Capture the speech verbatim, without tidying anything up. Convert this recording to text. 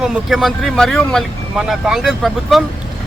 ముఖ్యమంత్రి మరియు మళ్ళీ మన కాంగ్రెస్ ప్రభుత్వం.